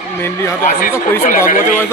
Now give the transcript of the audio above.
Mainly হয়তো এখন তো পজিশন 10 বছর বয়স।